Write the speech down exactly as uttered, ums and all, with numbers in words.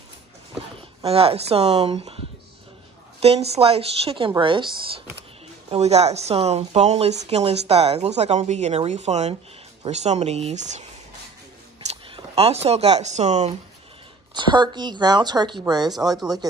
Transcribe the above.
I got some thin sliced chicken breasts. And we got some boneless, skinless thighs. Looks like I'm gonna be getting a refund for some of these. Also got some turkey, ground turkey breasts. I like to look at